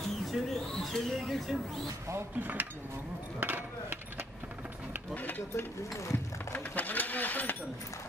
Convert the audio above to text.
İçeriye geçin. Alt üst yapıyorum abi. Abi.